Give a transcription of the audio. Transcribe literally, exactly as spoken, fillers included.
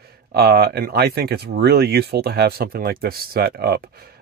Uh, and I think it's really useful to have something like this set up.